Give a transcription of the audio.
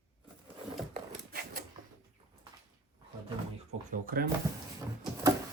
Кладемо їх поки окремо.